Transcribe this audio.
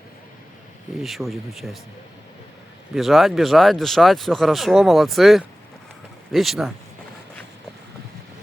И еще один участник. Бежать, бежать, дышать, все хорошо, молодцы. Отлично.